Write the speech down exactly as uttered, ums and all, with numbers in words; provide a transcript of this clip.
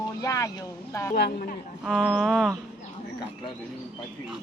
หญ้าอยู่ วางมัน อ๋อ ไม่กลับแล้วเดี๋ยวนี้มันไปที่อื่น